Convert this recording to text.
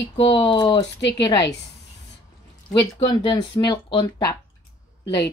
Biko sticky rice with condensed milk on top later.